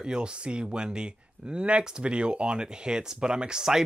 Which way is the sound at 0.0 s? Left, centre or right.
Right.